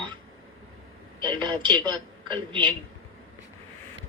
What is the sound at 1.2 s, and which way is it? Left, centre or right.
Speech, centre.